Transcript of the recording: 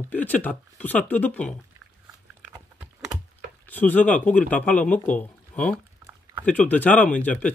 뼈채 다 부사 뜯어뿌노. 순서가 고기를 다 발라 먹고, 어? 좀 더 자라면 이제 뼈.